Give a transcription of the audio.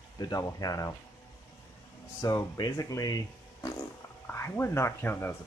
The double countout. So basically, I would not count that as a